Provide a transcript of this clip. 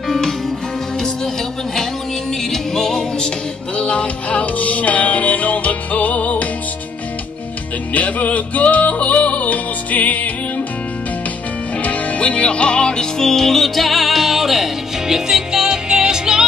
It's the helping hand when you need it most, the lighthouse shining on the coast that never goes dim. When your heart is full of doubt and you think that there's no